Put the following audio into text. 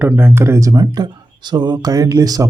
And encouragement. So kindly.